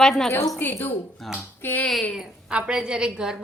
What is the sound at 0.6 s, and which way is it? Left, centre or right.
Speech, left.